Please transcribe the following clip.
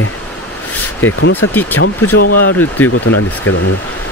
この先キャンプ場があるということなんですけども。